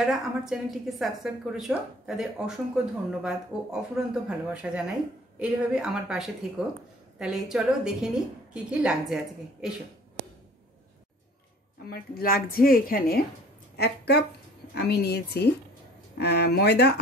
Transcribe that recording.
যারা আমার চ্যানেলটিকে সাবস্ক্রাইব করেছো তাদের অসংখ্য ধন্যবাদ ও অফুরন্ত ভালোবাসা জানাই। এইভাবে আমার পাশে থেকো। তাহলে চলো দেখে নিই কী কী লাগছে আজকে। এসো। আমার লাগছে এখানে 1 কাপ আমি নিয়েছি ময়দা।